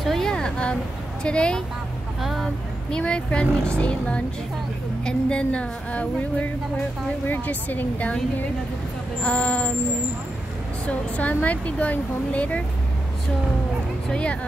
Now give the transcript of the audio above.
So yeah, today, me and my friend, we just ate lunch, and then we're just sitting down here. So I might be going home later. So yeah.